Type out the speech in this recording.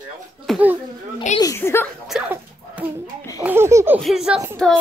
Ele soltou. Ele soltou.